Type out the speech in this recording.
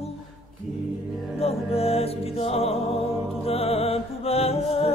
Da u pesu di tantu tempu